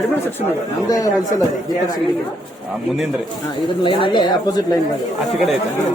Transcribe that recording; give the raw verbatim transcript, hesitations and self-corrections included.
Readymade section ಇದೆ ನಮ್ಮದೇ wholesale ಅದ ದೀಪಕ್ ಸಿಂಡಿಕೇಟ್. ಮುಂದಿಂದ ರೀ. ಹಾಂ, ಇದ್ರ ಲೈನಲ್ಲೇ ಅಪೋಸಿಟ್ ಲೈನ್. ಆಚೆ ಕಡೆ ಐತೆ.